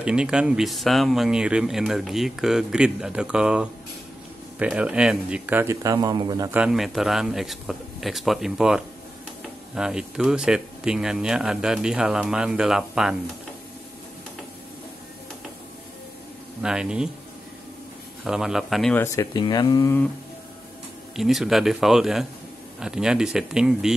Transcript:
Ini kan bisa mengirim energi ke grid atau ke PLN jika kita mau menggunakan meteran ekspor impor. Nah, itu settingannya ada di halaman 8. Nah, ini halaman 8 ini settingan ini sudah default ya. Artinya di setting di